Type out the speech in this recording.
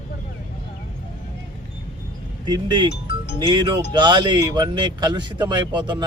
తిండి, నీరు, గాలి ఇవన్నీ కలుషితమైపోతున్నాయి.